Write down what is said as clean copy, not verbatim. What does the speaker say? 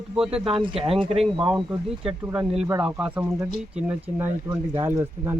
పోతే దానికి యాంకరింగ్ బాగుంటుంది, చెట్టు కూడా నిలబడే అవకాశం ఉంటుంది. చిన్న చిన్న ఇటువంటి గాలి వస్తే దాన్ని.